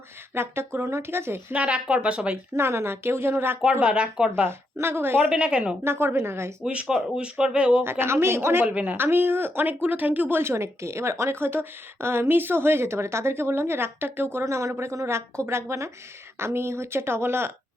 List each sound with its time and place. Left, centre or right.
0.3 s speech: right
1.5 s speech: centre
2.6 s a woman's voice: right
3.6 s speech: centre
4.4 s a woman's voice: right
5.3 s speech: centre
5.8 s speech: right
6.7 s speech: centre
7.9 s speech: right
8.6 s speech: right